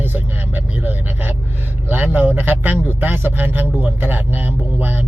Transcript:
สวยงามแบบนี้เลยนะครับ ร้านเรานะครับตั้งอยู่ใต้สะพานทางด่วนตลาดงามวงวาน